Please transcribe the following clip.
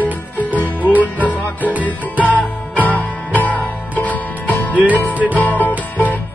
Und da sagt er nicht, na, na, na. Jetzt die Nacht.